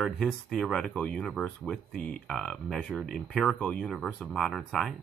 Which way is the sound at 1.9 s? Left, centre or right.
Centre.